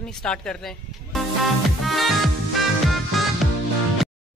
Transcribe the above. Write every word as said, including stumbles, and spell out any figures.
Start कर रहे हैं।